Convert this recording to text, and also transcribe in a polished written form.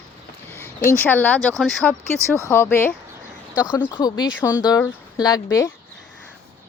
ইনশাল্লাহ যখন সব কিছু হবে তখন খুবই সুন্দর লাগবে।